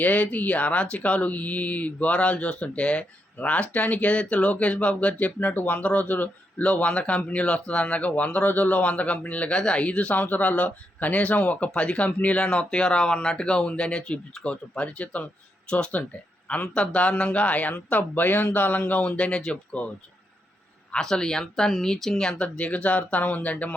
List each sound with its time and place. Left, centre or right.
0.0 s speech: left
19.7 s speech: left
20.9 s speech: centre